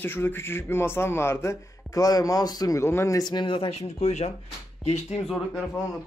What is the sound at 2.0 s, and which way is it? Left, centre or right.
Speech, left.